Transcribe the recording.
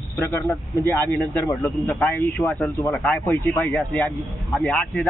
प्रकरणात म्हणजे आम्ही नंतर म्हटलं तुमचा काय इश्यू असेल, तुम्हाला काय पैसे पाहिजे असले, आम्ही 8 ते